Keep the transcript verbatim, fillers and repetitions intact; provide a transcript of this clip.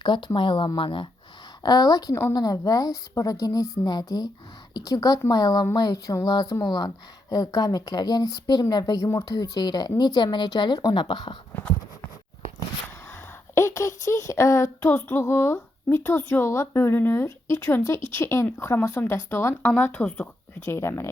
Qat mayalanmanı. Lakin ondan əvvəl sporogenez nədir? İki qat mayalanma üçün lazım olan qametlər, yəni spermlər və yumurta hüceyrə necə əmələ gəlir, ona baxaq. Erkəkcik e, tozluğu mitoz yolla bölünür. İlk öncə iki N xromosom dəsti olan ana tozluq hüceyrə əmələ